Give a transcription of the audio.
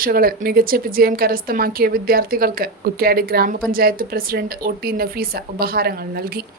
പരീക്ഷകളിൽ മികച്ച വിജയം കരസ്ഥമാക്കിയ വിദ്യാർത്ഥികൾക്ക് കുറ്റ്യാടി ഗ്രാമപഞ്ചായത്ത് president OT Nafeesa ഉപഹാരങ്ങൾ നൽകി.